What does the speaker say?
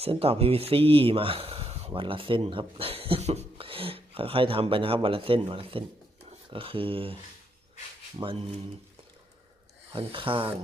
เส้นต่อ PVC มา วันละเส้นครับ ค่อยๆทำไปนะครับ วันละเส้นวันละเส้น ก็คือ มัน ค่อนข้าง